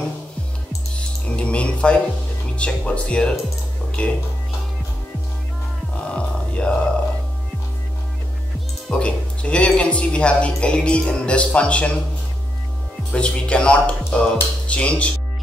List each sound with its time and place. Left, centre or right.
0.9 s music: centre
2.5 s speech: centre
6.0 s music: centre
8.9 s speech: centre
13.1 s speech: centre